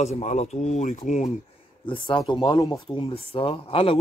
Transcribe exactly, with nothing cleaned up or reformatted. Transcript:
لازم على طول يكون لساته ماله مفطوم لسه على.